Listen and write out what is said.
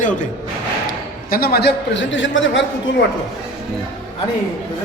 होते, त्यांना माझ्या प्रेझेंटेशनमध्ये फार कुतूहल वाटलं आणि.